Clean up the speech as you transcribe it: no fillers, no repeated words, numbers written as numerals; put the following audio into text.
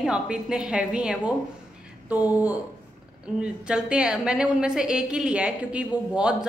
यहाँ पे इतने हैवी हैं वो, तो चलते हैं। मैंने उनमें से एक ही लिया है क्योंकि वो बहुत।